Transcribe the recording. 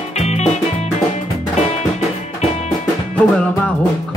Oh, well, my old.